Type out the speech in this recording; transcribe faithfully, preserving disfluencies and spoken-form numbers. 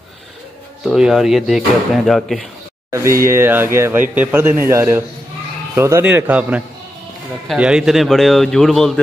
तो यार ये देख के आते हैं जाके। अभी ये आ गया है भाई, पेपर देने जा रहे हो, रोज़ा नहीं रखा आपने? यार इतने बड़े हो, झूठ बोलते।